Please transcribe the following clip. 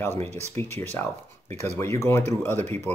Tells me just speak to yourself, because what you're going through, other people